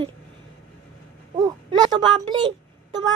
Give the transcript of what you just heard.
Oh, la, tumambling!